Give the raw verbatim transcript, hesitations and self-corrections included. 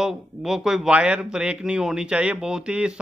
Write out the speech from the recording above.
वो कोई wire break नहीं होनी चाहिए, बहुत ही।